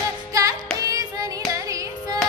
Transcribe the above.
గ రి స ని ద రి స.